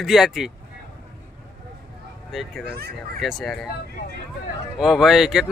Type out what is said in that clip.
अयोध्या थी। देखिए दोस्तों यहाँ कैसे आ रहे हैं। ओ भाई कितना।